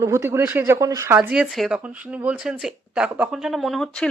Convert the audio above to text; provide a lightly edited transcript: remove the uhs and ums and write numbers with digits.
অনুভূতিগুলি সে যখন সাজিয়েছে তখন তিনি বলছেন যে তখন যেন মনে হচ্ছিল।